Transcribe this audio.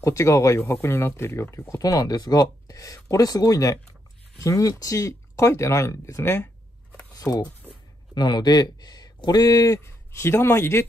こっち側が余白になっているよということなんですが、これすごいね。日にち書いてないんですね。そう。なので、これ、火玉入れ